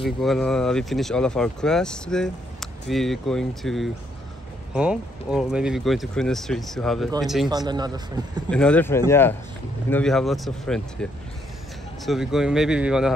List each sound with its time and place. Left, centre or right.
0.0 s speech: centre
7.4 s speech: centre
8.5 s speech: centre
12.1 s speech: centre